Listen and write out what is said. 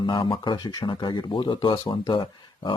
ಮಕ್ಕಳ ಶಿಕ್ಷಣಕ್ಕಾಗಿರ್ಬೋದು ಅಥವಾ ಸ್ವಂತ.